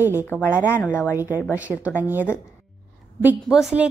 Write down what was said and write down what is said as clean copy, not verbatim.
വളരാനുള്ള വഴികൾ ബഷീർ തുടങ്ങിയത്. ബിഗ് ബോസിലേക്ക്.